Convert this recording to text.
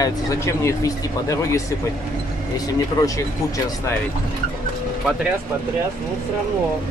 Зачем мне их везти, по дороге сыпать, если мне проще их в куче оставить? Потряс, потряс, но все равно.